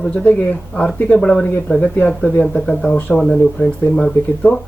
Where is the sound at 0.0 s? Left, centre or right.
Centre.